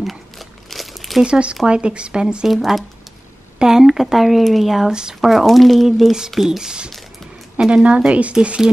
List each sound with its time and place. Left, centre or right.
0.0 s crumpling: centre
1.2 s speech: centre
2.4 s a woman's voice: centre